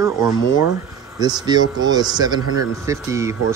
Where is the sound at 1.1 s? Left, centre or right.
Centre.